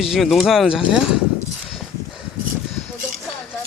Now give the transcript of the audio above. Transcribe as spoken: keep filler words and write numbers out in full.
지금 농사하는 자세야?